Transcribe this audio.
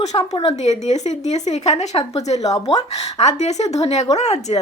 সম্পূর্ণ দিয়ে দিয়েছি। দিয়েছি এখানে স্বাদ বুঝে লবণ, আর দিয়েছি ধনিয়া গুঁড়ো আর জিরা।